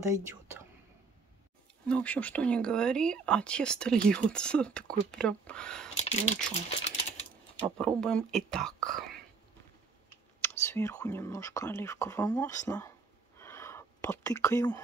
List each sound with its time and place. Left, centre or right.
1.9 s speech: centre
5.9 s speech: left
7.8 s speech: centre
10.4 s speech: centre
13.4 s a sound: centre